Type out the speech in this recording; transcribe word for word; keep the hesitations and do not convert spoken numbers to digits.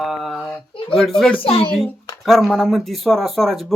गड रडती बी कर्माना म्हणती स्वरा स्वराज.